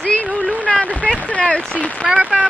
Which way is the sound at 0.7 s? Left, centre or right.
Centre.